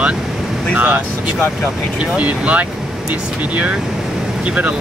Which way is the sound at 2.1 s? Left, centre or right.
Right.